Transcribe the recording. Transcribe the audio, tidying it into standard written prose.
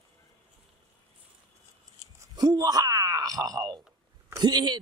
Wow! ये।